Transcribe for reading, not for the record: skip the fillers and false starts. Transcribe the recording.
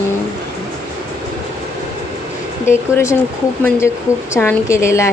Decoration खूप म्हणजे खूप छान केलेलं आहे.